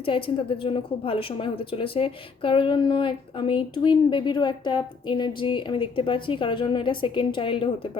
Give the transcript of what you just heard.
চাইছেন তাদের জন্য খুব ভালো সময় হতে চলেছে। কারোর জন্য আমি টুইন বেবিরও একটা এনার্জি আমি দেখতে পাচ্ছি, কারোর জন্য এটা সেকেন্ড চাইল্ডও হতে পারে।